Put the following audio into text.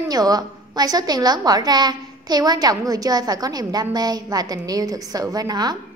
Nhựa, ngoài số tiền lớn bỏ ra thì quan trọng người chơi phải có niềm đam mê và tình yêu thực sự với nó.